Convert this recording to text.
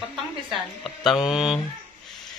Peteng pisan. Peteng.